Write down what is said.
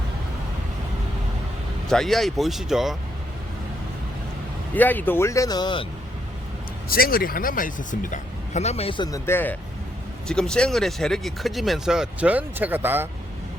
자, 이 아이 보이시죠? 이 아이도 원래는 쌩얼이 하나만 있었습니다. 하나만 있었는데 지금 쌩얼의 세력이 커지면서 전체가 다